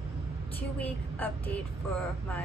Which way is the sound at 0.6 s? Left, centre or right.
Centre.